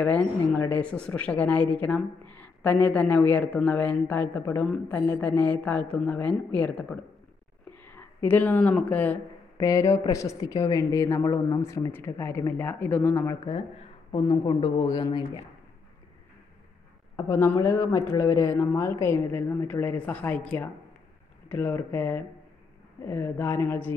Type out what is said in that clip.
നിങ്ങളുടെ ശുശ്രൂഷകനായിരിക്കണം. തന്നെ തന്നെ ഉയർത്തുന്നവൻ താഴ്ത്തപ്പെടും, തന്നെ തന്നെ താഴ്ത്തുന്നവൻ ഉയർത്തപ്പെടും. ഇതിൽ നിന്ന് നമുക്ക് പേരോ പ്രശസ്തിക്കോ വേണ്ടി നമ്മളൊന്നും ശ്രമിച്ചിട്ട് കാര്യമില്ല. ഇതൊന്നും നമ്മൾക്ക് ഒന്നും കൊണ്ടുപോകുന്നില്ല. അപ്പോൾ നമ്മൾ മറ്റുള്ളവരെ, നമ്മൾ കഴിയുന്നതിൽ മറ്റുള്ളവരെ സഹായിക്കുക, മറ്റുള്ളവർക്ക് ദാനങ്ങൾ ചെയ്യുക.